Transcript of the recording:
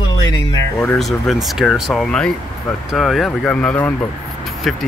Little leaning there. Orders have been scarce all night, but yeah, we got another one about 50